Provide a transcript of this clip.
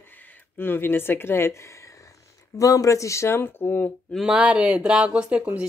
Nu vine să cred. Vă îmbrățișăm cu mare dragoste, cum zice.